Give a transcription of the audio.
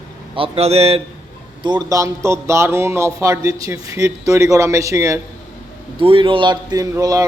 আপনাদের দুর্দান্ত দারুণ অফার দিচ্ছি ফিট তৈরি করা মেশিনের 2 রোলার 3 রোলার।